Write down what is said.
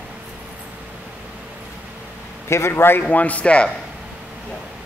Pivot right one step.